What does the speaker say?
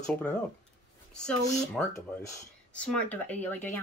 Let's open it up. So smart device. Smart device.